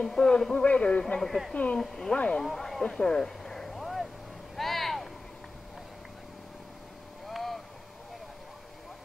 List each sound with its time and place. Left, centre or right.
0.0 s speech: centre
0.6 s a man's voice: left
1.5 s speech: left
1.8 s speech: centre
3.0 s a sound: centre
7.2 s vehicle: centre